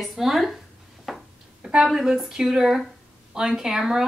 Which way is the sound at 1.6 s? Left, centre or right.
Centre.